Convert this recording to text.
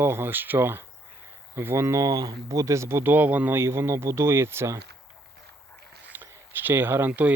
Того, що воно буде збудовано і воно будується, ще й гарантує.